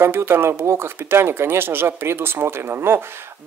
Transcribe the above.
Компьютерных блоках питания, конечно же, предусмотрено. Но